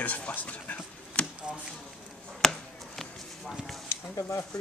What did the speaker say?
There's a bust. I think I laugh pretty.